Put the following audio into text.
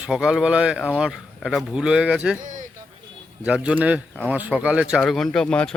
সকালবেলায় আমার একটা ভুল হয়ে গেছে, যার জন্যে আমার সকালে 4 ঘন্টা মাছ।